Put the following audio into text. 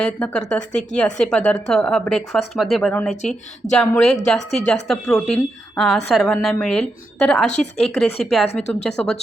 प्रयत्न करत असते की असे पदार्थ ब्रेकफास्टमध्ये बनवण्याची, ज्यामुळे जास्तीत जास्त प्रोटीन सर्वांना मिळेल. तर अशीच एक रेसिपी आज मी तुमच्यासोबत.